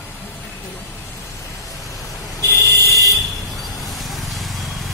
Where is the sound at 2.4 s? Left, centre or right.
Left.